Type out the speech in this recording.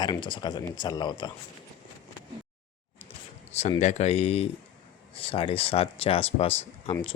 आमचा सकाळचा चालला होता. संध्याकाळी 7:30च्या आसपास आमचं.